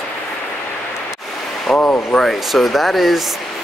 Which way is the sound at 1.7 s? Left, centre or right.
Left.